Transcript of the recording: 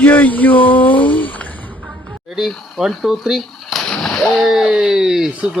Ready, 1 2 3. ஏய், super.